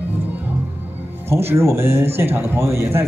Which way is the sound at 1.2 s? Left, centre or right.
Right.